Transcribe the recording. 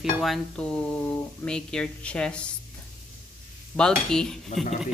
If you want to make your chest bulky.